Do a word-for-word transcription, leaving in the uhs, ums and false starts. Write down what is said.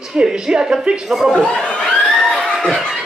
It's here. You see, I can fix, no problem.